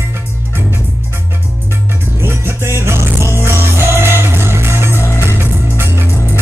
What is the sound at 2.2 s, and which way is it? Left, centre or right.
Music, right.